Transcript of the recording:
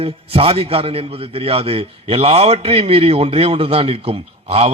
சாதிக்காரன் என்பது தெரியாது. எல்லாவற்றையும் மீறி ஒன்றே ஒன்றுதான் நிற்கும்.